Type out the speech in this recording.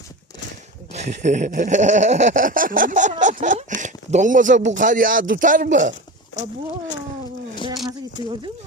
Donmuş altı. Donmasa bu kar yağ tutar mı? Abo. Bırak nasıl gitti gördün mü?